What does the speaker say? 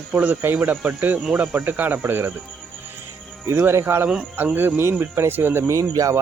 தற்பொழுது கைவிடப்பட்டு மூடப்பட்டு காணப்படுகிறது. இதுவரை காலமும் அங்கு மீன் விற்பனை செய்த மீன் வியாபாரி.